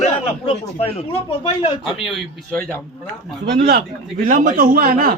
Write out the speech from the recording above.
পুরো প্রোফাইল। আমি ওই বিষয়ে জানবো না। शुभेंदु दा, विलंब तो हुआ है ना?